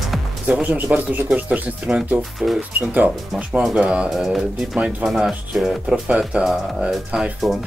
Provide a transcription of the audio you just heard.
Zauważyłem, że bardzo dużo korzystasz z instrumentów sprzętowych. Masz Moga, DeepMind 12, Propheta, Typhoon.